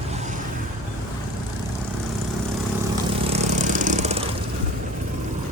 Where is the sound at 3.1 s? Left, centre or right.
Centre.